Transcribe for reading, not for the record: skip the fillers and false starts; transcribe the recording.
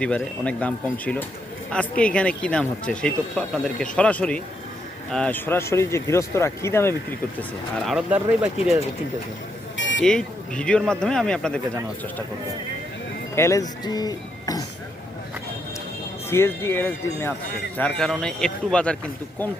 বৃহস্পতিবারে অনেক দাম কম ছিল। আজকে এখানে কি দাম হচ্ছে সেই তথ্য আপনাদেরকে সরাসরি যে গৃহস্থরা কী দামে বিক্রি করতেছে আর আড়তদাররাই বা কী রেটে কিনতেছে, এই ভিডিওর মাধ্যমে আমি আপনাদেরকে জানানোর চেষ্টা করব। এলএসডি সিএসডি এলএসডির মেয়াদ শেষ, যার কারণে একটু বাজার কিন্তু কম।